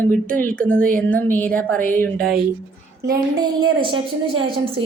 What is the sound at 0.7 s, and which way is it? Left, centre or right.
Speech, right.